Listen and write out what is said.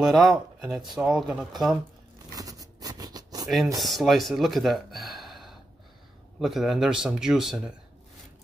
It out, and it's all gonna come in slices. Look at that. Look at that, and there's some juice in it.